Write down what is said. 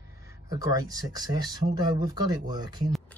a great success, although we've got it working.